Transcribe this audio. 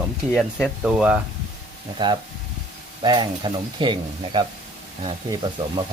นมเทียนเซตตัว นะครับ แป้งขนมเข่งนะครับ ที่ผสมมะพ